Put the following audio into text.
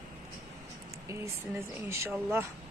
İyisiniz inşallah.